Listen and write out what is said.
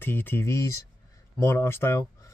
TVs, monitor style.